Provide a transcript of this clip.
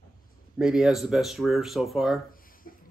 Maybe has the best rear so far.